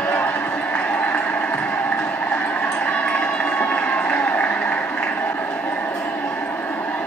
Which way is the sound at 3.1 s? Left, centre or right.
Left.